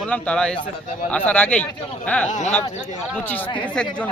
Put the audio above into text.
বললাম, তারা এসে আসার আগেই, হ্যাঁ, জনা 25-30 জন।